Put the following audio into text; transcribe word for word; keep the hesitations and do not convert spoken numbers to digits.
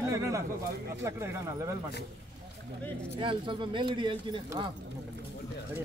ಇಡೋಣ, ಸ್ವಲ್ಪ ಹತ್ಲ ಕಡೆ ಇಡೋಣ, ಲೆವೆಲ್ ಮಾಡಿ. ಅಲ್ಲಿ ಸ್ವಲ್ಪ ಮೇಲಿಡಿ ಹೇಳ್ತೀನಿ. ಹಾಂ.